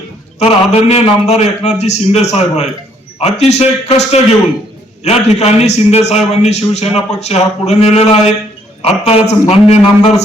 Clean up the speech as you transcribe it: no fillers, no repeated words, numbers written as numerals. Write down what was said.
तर आदरणीय नामदार एकनाथजी शिंदे साहेब आहेत. अतिशय कष्ट घेऊन या ठिकाणी शिंदे साहेबांनी शिवसेना पक्ष हा पुढे नेलेला आहे. आताच माननीय नामदार.